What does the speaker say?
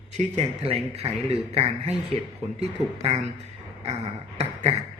ชี้แจงแถลงไขหรือการให้เหตุผลที่ถูกตาม ตรรกะ